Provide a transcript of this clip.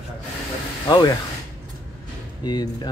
Oh yeah.